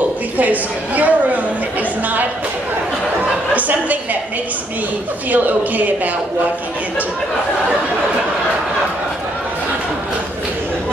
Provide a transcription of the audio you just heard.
Because your room is not something that makes me feel okay about walking into.